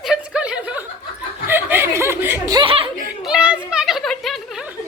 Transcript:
తెచ్చుకోలేదు. గ్లాస్ పగల కొట్టాను.